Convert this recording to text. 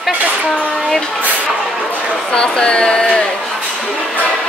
Breakfast time! Sausage!